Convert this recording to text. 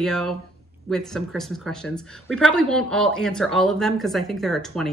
With some Christmas questions. We probably won't all answer all of them because I think there are 20.